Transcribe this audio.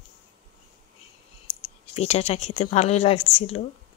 পিঠাটা খেতে ভালোই লাগছিল।